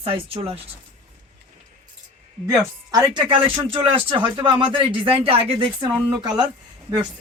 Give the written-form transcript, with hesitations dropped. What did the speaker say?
Size চলে আসছে। Viewers, আরেকটা কালেকশন চলে আসছে, হয়তোবা আমাদের এই ডিজাইনটা আগে দেখছেন অন্য কালার। ভিউয়ার্স,